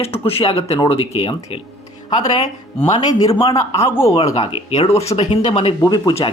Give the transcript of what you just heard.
ಎಷ್ಟು ಖುಷಿ ಆಗುತ್ತೆ ನೋಡೋದಿಕ್ಕೆ ಅಂತ ಹೇಳಿ. ಆದರೆ ಮನೆ ನಿರ್ಮಾಣ ಆಗುವ ಒಳಗಾಗಿ 2 ವರ್ಷದ ಹಿಂದೆ ಮನೆಗೆ ಭೂಮಿ ಪೂಜೆ.